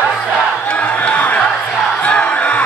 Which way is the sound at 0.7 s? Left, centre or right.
Left.